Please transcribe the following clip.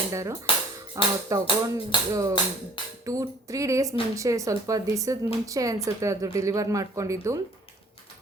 ತೊಗೊಂಡು 2-3 ಡೇಸ್ ಮುಂಚೆ, ಸ್ವಲ್ಪ ದಿವ್ಸದ ಮುಂಚೆ ಅನಿಸುತ್ತೆ ಅದು ಡೆಲಿವರ್ ಮಾಡ್ಕೊಂಡಿದ್ದು.